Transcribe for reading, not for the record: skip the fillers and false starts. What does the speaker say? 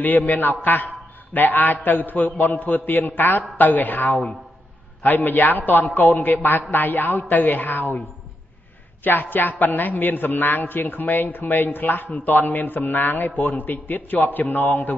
លាមានឱកាសដែលអាចទៅធ្វើបុណ្យធ្វើទានកើតទៅឲ្យហើយ ហើយម្យ៉ាងតនកូនគេបើកដៃឲ្យទៅឲ្យហើយ។ ចាស់ចាស់ប៉ុណ្ណេះមានសំណាងជាងក្មេង ក្មេងខ្លះមិនទាន់មានសំណាងទេ ព្រោះបន្តិចទៀតជាប់ចំណងទៅ។